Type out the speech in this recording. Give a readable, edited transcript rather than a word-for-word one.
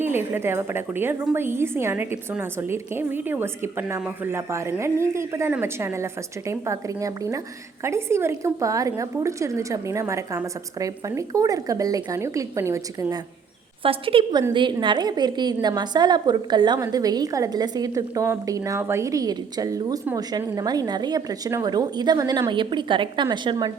லைஃப்பில் தேவைப்படக்கூடிய ரொம்ப ஈஸியான டிப்ஸும் நான் சொல்லியிருக்கேன். வீடியோவை ஸ்கிப் பண்ணாமல் ஃபுல்லாக பாருங்கள். நீங்கள் இப்போ தான் நம்ம சேனலை ஃபஸ்ட்டு டைம் பார்க்குறீங்க அப்படின்னா கடைசி வரைக்கும் பாருங்கள். பிடிச்சிருந்துச்சு அப்படின்னா மறக்காமல் சப்ஸ்கிரைப் பண்ணி கூட இருக்க பெல் ஐக்கானையும் கிளிக் பண்ணி வச்சுக்கோங்க. ஃபஸ்ட்டு டிப் வந்து நிறைய பேருக்கு இந்த மசாலா பொருட்கள்லாம் வந்து வெயில் காலத்தில் சேர்த்துக்கிட்டோம் அப்படின்னா வயிறு எரிச்சல், லூஸ் மோஷன் இந்த மாதிரி நிறைய பிரச்சனை வரும். இதை வந்து நம்ம எப்படி கரெக்டாக மெஷர்மெண்ட்